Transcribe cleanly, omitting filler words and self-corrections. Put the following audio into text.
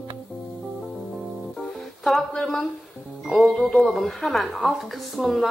Tabaklarımın olduğu dolabın hemen alt kısmında.